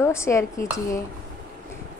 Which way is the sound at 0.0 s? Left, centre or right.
Centre.